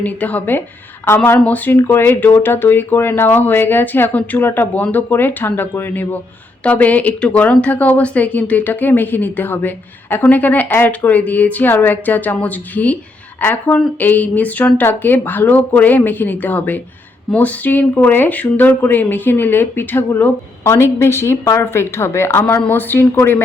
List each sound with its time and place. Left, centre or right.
0.0 s speech: left